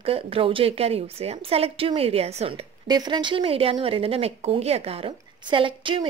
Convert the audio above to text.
Grow ചെയ്യിക്കാൻ use ചെയ്യാം. Selective മീഡിയാസും ഉണ്ട്. ഡിഫറൻഷ്യൽ മീഡിയ എന്ന് പറയുന്നത് മെക്കോങ്കി അഗാറും സെലക്റ്റീവ്.